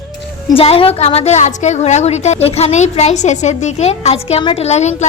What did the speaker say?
যাই হোক, আমাদের আজকের ঘোরাঘুরিটা এখানেই প্রায় শেষের দিকে। আজকে আমরা টেলারিং ক্লাস।